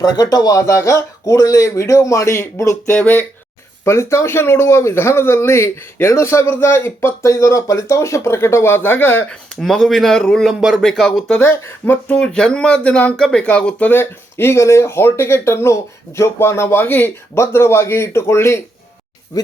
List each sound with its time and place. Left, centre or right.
0.0 s speech: left
2.9 s speech: left
3.8 s speech: left
9.3 s speech: centre
10.6 s speech: centre
10.8 s speech: centre
11.3 s speech: left
12.2 s speech: centre
13.9 s speech: left
19.3 s speech: left